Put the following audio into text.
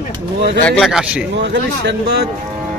1,80,000। Noakhali Senbag.